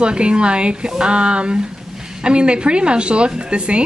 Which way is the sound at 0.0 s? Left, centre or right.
Right.